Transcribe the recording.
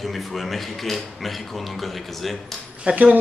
Yo me fui a México, nunca regresé. ¿A qué?